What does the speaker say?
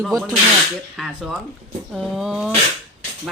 เบิดทุกงวด 752 เออ